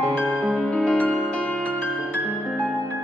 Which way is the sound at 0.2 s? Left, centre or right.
Centre.